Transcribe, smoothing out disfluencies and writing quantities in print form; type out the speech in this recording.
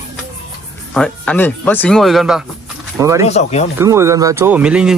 Đấy, ăn đi, bác sĩ ngồi gần vào. Ngồi vào đi. Cứ ngồi gần vào chỗ của Mỹ Linh đi.